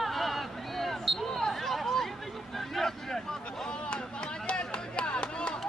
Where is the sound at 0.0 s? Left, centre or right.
Centre; by 5.6 s left.